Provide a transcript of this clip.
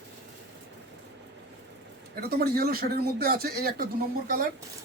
এটা তোমার ইয়েলো শেডের মধ্যে আছে। এই একটা 2 নম্বর কালার।